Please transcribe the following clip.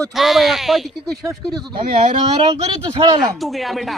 ছড়াবে এক পাইতে কি করে শেষ করেছো তুমি? আমি আয়রাম আয়রাম করে তো ছড়ালাম।